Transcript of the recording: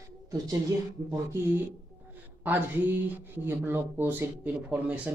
तो चलिए बाकी आज भी ये ब्लॉग को सिर्फ इन्फॉर्मेशन।